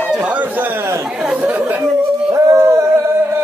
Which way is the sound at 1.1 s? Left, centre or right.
Centre.